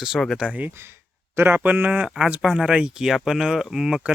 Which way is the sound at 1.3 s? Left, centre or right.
Right.